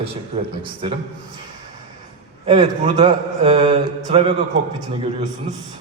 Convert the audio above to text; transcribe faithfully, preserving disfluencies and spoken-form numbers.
Teşekkür etmek isterim. Evet, burada e, Travego kokpitini görüyorsunuz.